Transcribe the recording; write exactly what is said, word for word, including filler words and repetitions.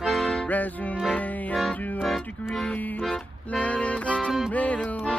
Resume and two art degrees, lettuce, tomato.